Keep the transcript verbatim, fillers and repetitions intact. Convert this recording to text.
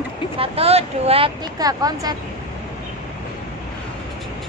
Satu, dua, tiga, konser.